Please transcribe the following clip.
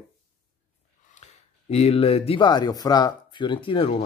Il divario fra Fiorentina e Roma.